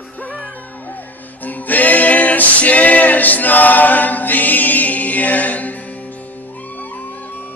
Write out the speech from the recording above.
And this is not the end.